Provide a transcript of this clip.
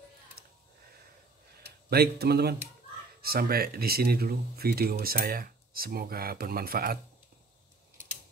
Baik teman-teman, sampai di sini dulu video saya. Semoga bermanfaat.